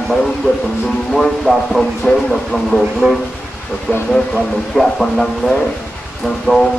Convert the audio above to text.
បីជាពន្លឺមួយដ៏ធំធេងនៅក្នុងលោកនេះ។ ដូច្នេះគ្រាន់តែបញ្ជាក់ប៉ុណ្ណឹងទេ នឹងសូម។